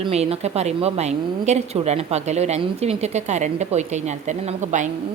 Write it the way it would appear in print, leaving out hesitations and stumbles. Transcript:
May എന്നൊക്കെ പറയുമ്പോൾ ഭയങ്കര ചൂടാണ്. പകൽ ഒരു 5 മിനിറ്റൊക്കെ കറണ്ട് പോയി കഴിഞ്ഞാൽ തന്നെ നമുക്ക് ഭയങ്കര.